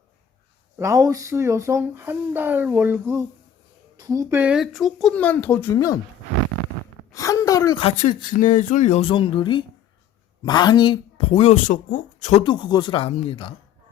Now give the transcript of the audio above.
라오스 여성 한 달 월급 2배에 조금만 더 주면 한 달을 같이 지내줄 여성들이 많이 보였었고 저도 그것을 압니다.